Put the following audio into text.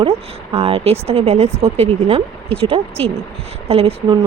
করে। আর টেস্টটাকে ব্যালেন্স করতে দিয়ে দিলাম কিছুটা চিনি, তাহলে বেশ নুন।